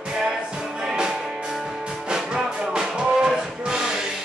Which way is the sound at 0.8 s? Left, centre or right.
Centre.